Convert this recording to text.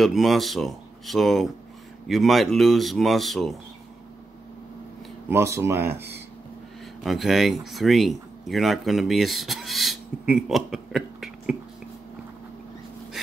Muscle. So you might lose muscle mass. Okay. 3, you're not going to be as smart.